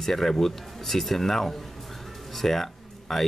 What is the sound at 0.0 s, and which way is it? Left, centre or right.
Speech, centre.